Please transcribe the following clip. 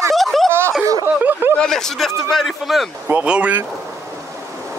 Daar ligt ze dichterbij die van hun. Kom op, Romy.